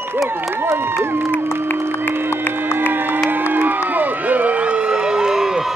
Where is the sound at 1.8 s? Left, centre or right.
Right.